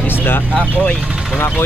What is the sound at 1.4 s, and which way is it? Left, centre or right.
Speech, left.